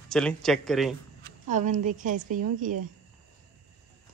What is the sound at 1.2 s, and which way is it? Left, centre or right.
A woman's voice, right.